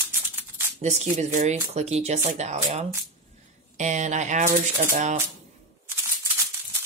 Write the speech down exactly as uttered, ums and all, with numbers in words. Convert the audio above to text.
This cube is very clicky, just like the Aoyan. And I average about